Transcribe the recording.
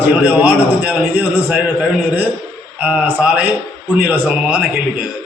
என்னுடைய வார்டுக்கு தேவை நிதி வந்து கழிவுநீர், சாலை, குடிநீர் வசதி சம்பந்தமாக தான் நான் கேள்வி கேட்குறேன்.